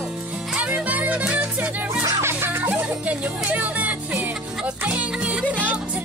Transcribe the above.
Everybody look to the right. Can you feel that here? Or can you feel?